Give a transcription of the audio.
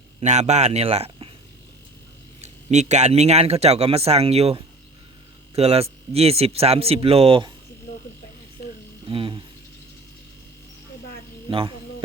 หน้าบ้านนี่ล่ะ มีการมีงานเขาเจ้าก็มาสั่งอยู่ เทื่อละ 20-30 โล 10 โลขึ้นไปนะส่ง ไปบ้านนี้ เนาะ 2 โล